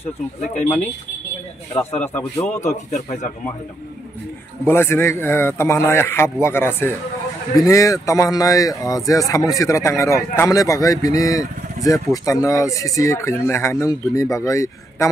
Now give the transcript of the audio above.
Chwng flag kaimani rasta rasta bo joto khitar phaijak ma haino. Bolai sini tamahanai hab wagra se bini tamahanai je samung sitra tangarok tamane bagai bini je poster no sisi khainai ha nung bini bagai.